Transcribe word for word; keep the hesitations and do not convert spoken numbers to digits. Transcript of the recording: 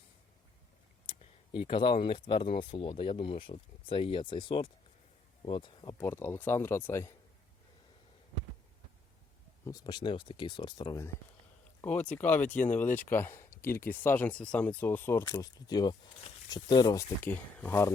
І казали на них тверда насолода. Я думаю, що це і є цей сорт. От, апорт Олександра цей. Ну, смачний ось такий сорт старовинний. Кого цікавить, є невеличка кількість саджанців саме цього сорту. Ось тут його чотири, ось такі гарні.